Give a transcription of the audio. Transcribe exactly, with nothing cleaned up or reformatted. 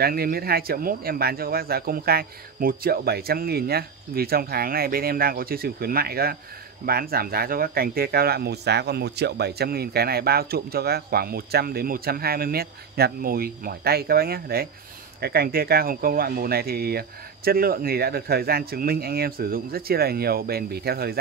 Đang niêm yết hai triệu mốt, em bán cho các bác giá công khai một triệu bảy trăm nghìn nhá. Vì trong tháng này bên em đang có chương trình khuyến mại các bán giảm giá cho các cành tê cao loại một giá còn một triệu bảy trăm nghìn. Cái này bao trộm cho các khoảng một trăm đến một trăm hai mươi mét, nhặt mùi mỏi tay các bác nhé. Đấy, cái cành tê ca Hồng Kông loại một này thì chất lượng thì đã được thời gian chứng minh, anh em sử dụng rất chi là nhiều, bền bỉ theo thời gian.